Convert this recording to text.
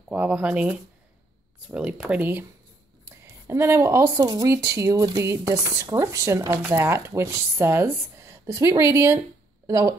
Guava Honey. It's really pretty. And then I will also read to you the description of that, which says, the Sweet Radiant,